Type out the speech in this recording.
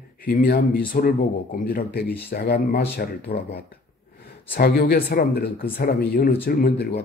희미한 미소를 보고 꼼지락대기 시작한 마샤를 돌아봤다. 사교계 사람들은 그 사람이 여느 젊은들과